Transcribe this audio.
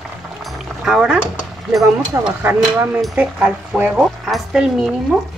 Ahora le vamos a bajar nuevamente al fuego hasta el mínimo.